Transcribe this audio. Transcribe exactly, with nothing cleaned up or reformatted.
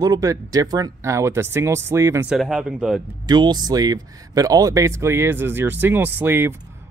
Little bit different uh, with the single sleeve instead of having the dual sleeve, but all it basically is is your single sleeve.